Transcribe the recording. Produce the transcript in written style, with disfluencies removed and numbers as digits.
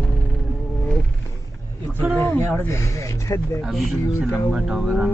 अभी तो सबसे लंबा टावर।